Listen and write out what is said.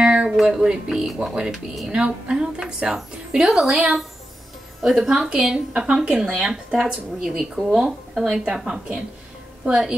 What would it be? What would it be? Nope, I don't think so. We do have a lamp with a pumpkin lamp. That's really cool. I like that pumpkin. But